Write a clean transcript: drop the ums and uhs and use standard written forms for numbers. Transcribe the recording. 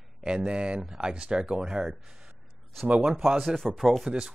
and then I can start going hard. So my one positive or pro for this